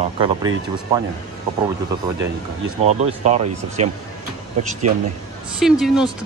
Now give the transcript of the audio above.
Когда приедете в Испанию, попробуйте вот этого дяденька. Есть молодой, старый и совсем почтенный. 7,90.